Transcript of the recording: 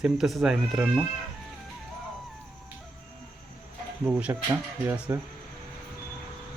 Same तसंच आहे मित्रांनो, बघू शकता हे असं.